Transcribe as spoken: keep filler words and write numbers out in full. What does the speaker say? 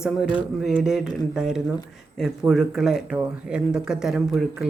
ഒരു വീഡിയോ ഇട്ടിട്ടുണ്ടായിരുന്നു പുഴുക്കളെ കേട്ടോ, എന്തൊക്കെ തരം പുഴുക്കൾ.